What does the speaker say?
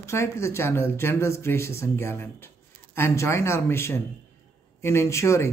Subscribe to the channel Generous, Gracious and Gallant and join our mission in ensuring.